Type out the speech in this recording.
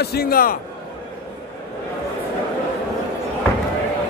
Shinga.